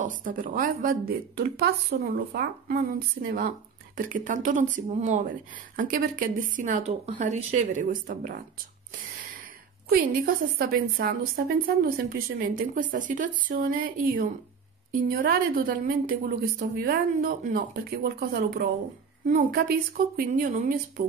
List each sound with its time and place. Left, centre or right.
0.0 s a woman's voice: right
9.8 s a woman's voice: right